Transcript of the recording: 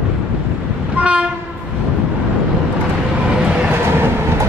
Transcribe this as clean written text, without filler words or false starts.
(no speech)